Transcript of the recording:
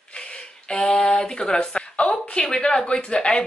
I think I'm gonna start. Okay, we're gonna go into the.